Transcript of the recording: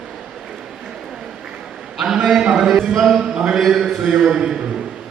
அன்னை மகளிர் சிவன் மகளிர் சுய உதவிக்குழு.